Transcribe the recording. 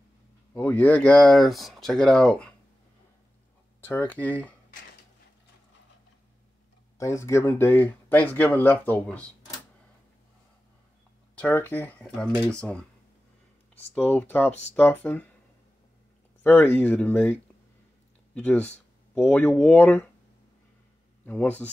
Oh yeah, guys, check it out. Turkey, Thanksgiving Day, Thanksgiving leftovers. Turkey, and I made some stovetop stuffing. Very easy to make. You just boil your water, and once the